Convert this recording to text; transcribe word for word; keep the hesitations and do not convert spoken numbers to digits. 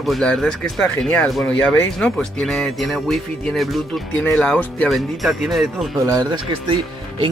Pues la verdad es que está genial. Bueno, ya veis, ¿no? Pues tiene, tiene wifi, tiene Bluetooth, tiene la hostia bendita, tiene de todo. La verdad es que estoy